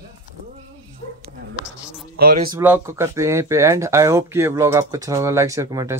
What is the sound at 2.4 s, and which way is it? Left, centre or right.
Speech, centre.